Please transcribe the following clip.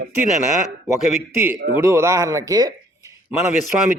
వ్యక్తి ఇప్పుడు ఉదాహరణకి మన విశ్వామిత్రుడు.